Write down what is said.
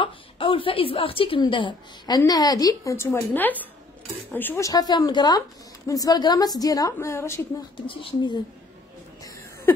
أو الفائز ب article من ذهب. عندنا هذه هانتوما البنات، غنشوفوا شحال فيها من غرام. بالنسبة للغرامات ديالها، رشيد ما خدمتيش الميزان.